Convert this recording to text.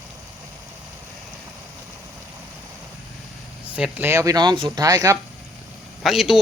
เสร็จแล้วพี่น้องสุดท้ายครับ ผักอีตู